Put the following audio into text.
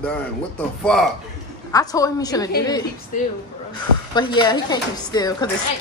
Done. What the fuck? I told him he shouldn't have did it. Keep still, bro. But yeah, he can't keep still because it's.